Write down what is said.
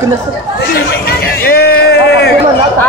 끝났어? 예!